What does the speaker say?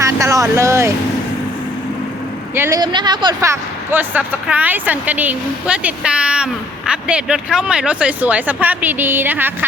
ตลอดเลย อย่าลืมนะคะ กดฝากกด subscribe สั่นกระดิ่งเพื่อติดตามอัปเดตรถเข้าใหม่รถสวยๆ สภาพดีๆนะคะ